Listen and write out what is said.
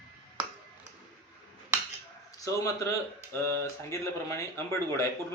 चव मात्र सांगितल्याप्रमाणे आंबट गोड आहे पूर्ण.